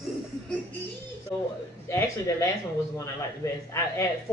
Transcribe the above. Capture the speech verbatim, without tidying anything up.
So actually, the last one was the one I liked the best. I at.